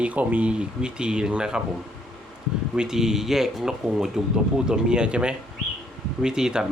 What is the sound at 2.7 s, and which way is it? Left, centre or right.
Speech, centre.